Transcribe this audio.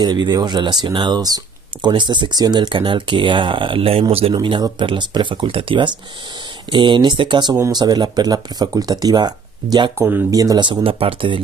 De videos relacionados con esta sección del canal que la hemos denominado perlas prefacultativas. En este caso vamos a ver la perla prefacultativa ya viendo la segunda parte del